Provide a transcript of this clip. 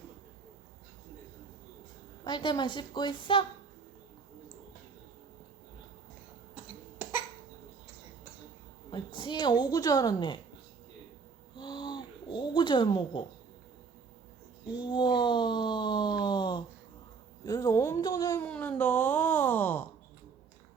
빨대만 씹고 있어? 그치? 오구 잘하네. 오구 잘 먹어. 우와. 윤서 엄청 잘 먹는다.